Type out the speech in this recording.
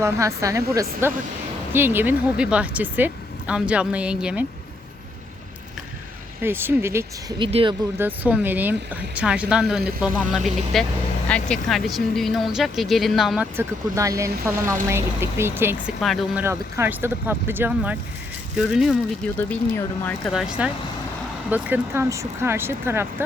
Hastane. Burası da yengemin hobi bahçesi. Amcamla yengemin. Ve şimdilik videoya burada son vereyim. Çarşıdan döndük babamla birlikte. Erkek kardeşimin düğünü olacak ya, gelin damat takı kurdallerini falan almaya gittik. Bir iki eksik vardı, onları aldık. Karşıda da patlıcan var. Görünüyor mu videoda bilmiyorum arkadaşlar. Bakın tam şu karşı tarafta.